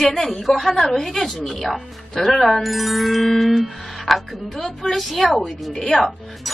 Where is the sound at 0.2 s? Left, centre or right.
Centre.